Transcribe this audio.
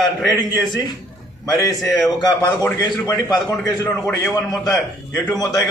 Trading చేసి మరి ఒక 11 కేసులు పడి 11 కేసులను కూడా A1 ముద్ద A2 ముద్దాయిగా.